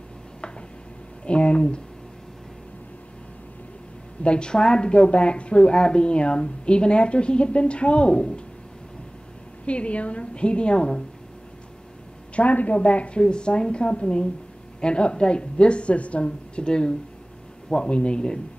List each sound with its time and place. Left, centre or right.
1.2 s speech: left
4.2 s speech: left
9.7 s speech: left
12.4 s speech: left